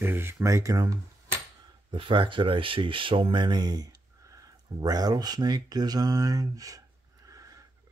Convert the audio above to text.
Is making them. The fact that I see so many rattlesnake designs.